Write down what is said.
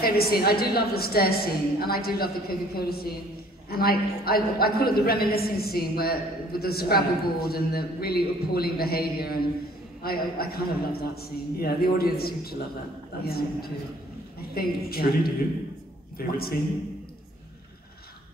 Favourite scene. I do love the stair scene, and I do love the Coca-Cola scene. And I call it the reminiscing scene, where with the Scrabble board and the really appalling behaviour, and I kind of love that scene. Yeah, the audience seemed to love that scene too. I think. Yeah. Shruti, do you? Favorite scene?